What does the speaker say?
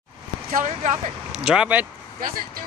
Tell her to drop it. Drop it. Drop it.